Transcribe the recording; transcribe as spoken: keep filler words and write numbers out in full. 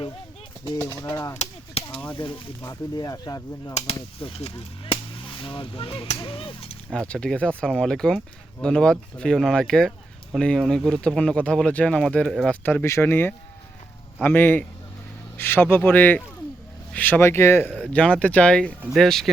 যে ওনারা আমাদের এই মাহফিলে আসার জন্য আমরা প্রস্তুতি নেওয়ার জন্য বলছি। আচ্ছা ঠিক আছে, আসসালামু আলাইকুম। ধন্যবাদ প্রিয় নানাকে, উনি উনি গুরুত্বপূর্ণ কথা বলেছেন আমাদের রাস্তার বিষয় নিয়ে। আমি সর্বোপরি সবাইকে জানাতে চাই, দেশ।